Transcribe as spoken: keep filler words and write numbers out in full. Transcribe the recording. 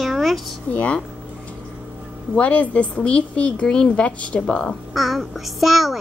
Carrots. Yeah. What is this leafy green vegetable? Um, salad.